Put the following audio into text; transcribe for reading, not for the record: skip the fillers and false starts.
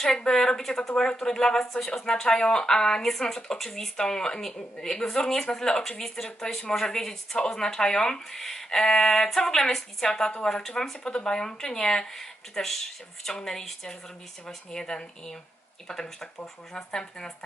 Jakby robicie tatuaże, które dla was coś oznaczają, a nie są na przykład oczywistą, nie, jakby wzór nie jest na tyle oczywisty, że ktoś może wiedzieć, co oznaczają. Co w ogóle myślicie o tatuażach? Czy wam się podobają, czy nie? Czy też się wciągnęliście, że zrobiliście właśnie jeden i potem już tak poszło, że następny, następny.